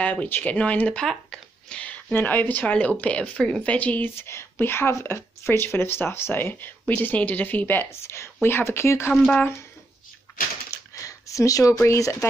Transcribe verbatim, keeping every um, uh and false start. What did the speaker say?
Which you get nine in the pack. And then over to our little bit of fruit and veggies. We have a fridge full of stuff, so we just needed a few bits. We have a cucumber, some strawberries. They